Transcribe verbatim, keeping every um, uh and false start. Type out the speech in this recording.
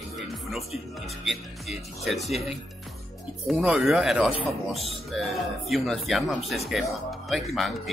En fornuftig, intelligent digitalisering. I kroner og øre er der også fra vores fire hundrede fjernvarmeselskaber rigtig mange penge.